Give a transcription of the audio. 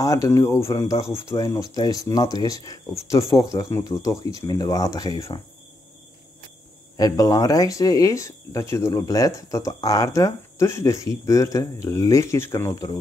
Aarde nu over een dag of twee nog steeds nat is of te vochtig, moeten we toch iets minder water geven. Het belangrijkste is dat je erop let dat de aarde tussen de gietbeurten lichtjes kan opdrogen.